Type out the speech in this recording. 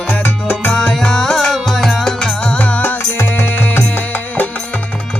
এত মায়া মায়া লাগে।